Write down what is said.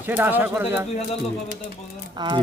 সেটা আশা করা যায়। 2000 লোক হবে। আর।